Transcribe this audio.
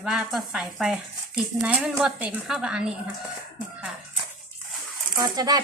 ว่าก็ใส่ไปติดไหนมันบ่เต็มเข้ากับอันนี้ค่ะนี่ค่ะ ก็จะได้